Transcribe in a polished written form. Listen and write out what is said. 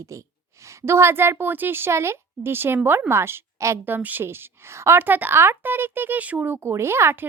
2025 সালের ডিসেম্বর মাস একদম শেষ, অর্থাৎ 8 তারিখ থেকে শুরু করে 18।